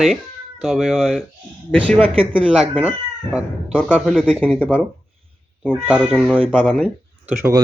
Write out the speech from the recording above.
তবে বেশিরভাগ ক্ষেত্রে লাগবে না, বা দরকার হলে দেখে নিতে পারো, তো কারোর জন্য এই বাধা নেই। তো সকলে।